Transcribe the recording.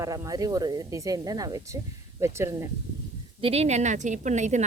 வர மாதிரி ஒரு டிசைனில் நான் வச்சுருந்தேன். திடீர்னு என்னாச்சு, இப்போ இது.